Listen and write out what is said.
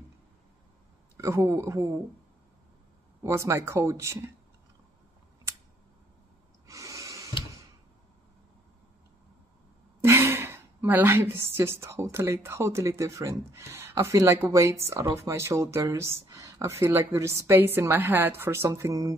Who was my coach. My life is just totally, totally different. I feel like weights are off my shoulders. I feel like there is space in my head for something.